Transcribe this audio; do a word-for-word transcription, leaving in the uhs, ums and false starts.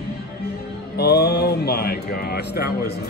Oh my gosh, that was